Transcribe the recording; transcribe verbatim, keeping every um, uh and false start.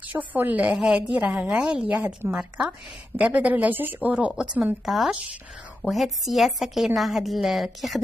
شوفوا هادي راه غالية هاد الماركة، دابا داروا لها جوج اورو وثمنطاش. وهاد السياسة كاينه هاد كيخدم.